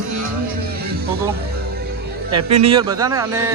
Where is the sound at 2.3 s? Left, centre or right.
Right.